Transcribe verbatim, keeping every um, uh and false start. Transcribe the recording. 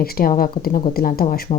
Next ಯಾವಾಗ ಹಾಕೋತೀನೋ ಗೊತ್ತಿಲ್ಲ ಅಂತ ವಾಶ್.